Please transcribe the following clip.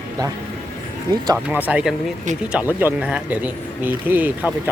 นะ นี่จอดมอไซค์กันตรงนี้มีที่จอดรถยนต์นะฮะเดี๋ยวนี้มีที่เข้าไปจอด